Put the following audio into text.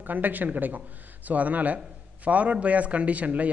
Conduction கிடைக்கும். So அதனால் forward bias கண்டிஷனில்.